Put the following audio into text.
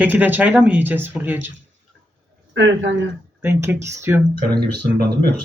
Keki de çayla mı yiyeceğiz Fulya'cığım? Evet anne. Ben kek istiyorum. Herhangi bir sınırlandırma yok.